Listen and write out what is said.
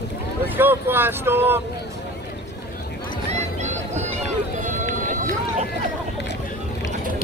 Let's go, Quiet Storm.